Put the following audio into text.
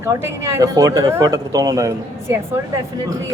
Workout എങ്ങനെയായിരുന്നു? Effort എത്രത്തോളം ഉണ്ടായിരുന്നു? Effort definitely.